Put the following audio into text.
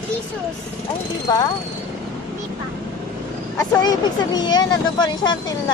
Jesus. Ay, hindi ba? Hindi pa. Ah, so ibig sabihin, nandun pa rin siya until.